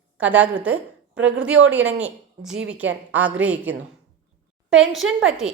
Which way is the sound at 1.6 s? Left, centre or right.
Centre.